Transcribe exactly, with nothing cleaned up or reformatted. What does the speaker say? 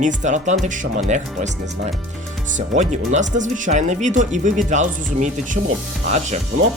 Містер Атлант, якщо мене хтось не знає. Сьогодні у нас незвичайне відео, і ви відразу зрозумієте чому, адже воно